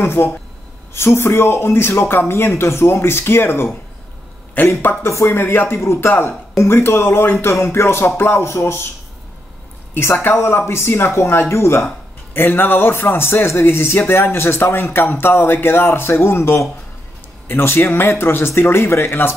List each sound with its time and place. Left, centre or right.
0.0 s speech: left
5.0 s speech: left
9.9 s speech: left
12.4 s speech: left